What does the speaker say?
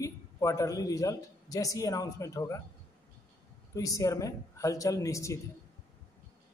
Quarterly result जैसे ही announcement होगा तो इस शेयर में हलचल निश्चित है।